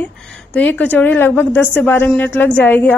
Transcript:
तो ये कचौड़ी लगभग 10 से 12 मिनट लग जाएगी।